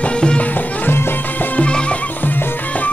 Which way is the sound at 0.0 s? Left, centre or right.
Left.